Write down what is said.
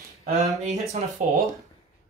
He hits on a 4.